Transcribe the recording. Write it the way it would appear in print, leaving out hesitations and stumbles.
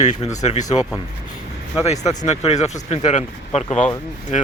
Wróciliśmy do serwisu opon. Na tej stacji, na której zawsze Sprinterem parkowałem.